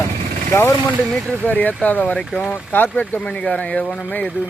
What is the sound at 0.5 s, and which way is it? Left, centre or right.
Speech, left.